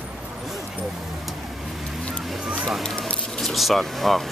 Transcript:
That's his son. It's his son. Oh.